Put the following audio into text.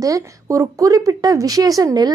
ஒரு குறிப்பிட்ட விசேஷ நெல்.